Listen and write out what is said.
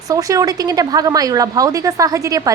Social ഓഡിറ്റിംഗിന്റെ ഭാഗമായുള്ള ഭൗതിക സാഹചര്യ.